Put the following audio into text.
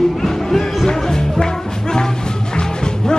Run, run, run.